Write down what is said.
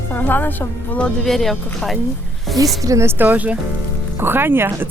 Саме головне, щоб було довір'я в коханні. Искренность тоже. Кохання.